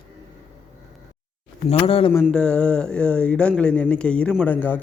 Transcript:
நாடாளுமன்ற இடங்களின் எண்ணிக்கை இரு மடங்காக.